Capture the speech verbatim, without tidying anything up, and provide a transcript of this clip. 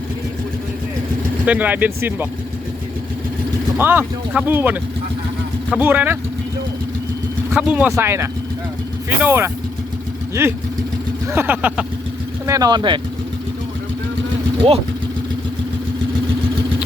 เป็นไรเบนซินบ่ อ๋อคาบูบ่เนี่ย คาบูอะไรนะ คาบูมอไซค์นะ ฟีโน่นะ ยี่ แน่นอนเถอะ โอ้